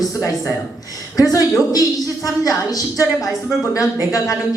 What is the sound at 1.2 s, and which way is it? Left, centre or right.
A woman's voice, left.